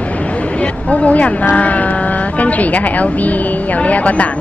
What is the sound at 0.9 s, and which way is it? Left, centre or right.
Speech, left.